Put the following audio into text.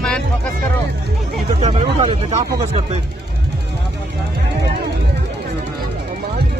Man focus करो। तो कैमरे उठा लेते, कहाँ फोकस करते?